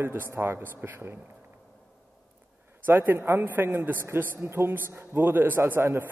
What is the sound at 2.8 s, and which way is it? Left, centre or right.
A man's voice, right.